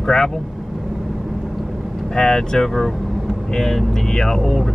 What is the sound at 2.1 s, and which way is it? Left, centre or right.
Speech, centre.